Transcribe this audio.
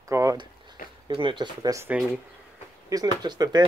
God, isn't it just the best thing? Isn't it just the best?